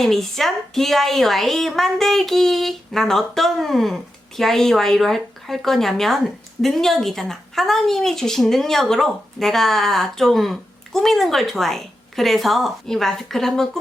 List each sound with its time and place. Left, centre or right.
0.0 s a woman's voice: centre